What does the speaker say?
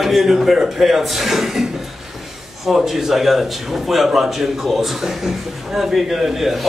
I need a new pair of pants. Oh jeez, I got it. Hopefully I brought gym clothes. That'd be a good idea.